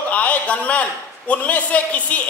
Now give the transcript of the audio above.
आए गनमैन, उनमें से किसी